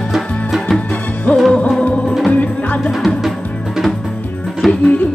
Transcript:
오늘따라.